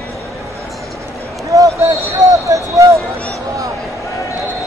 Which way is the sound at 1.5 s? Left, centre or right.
Right.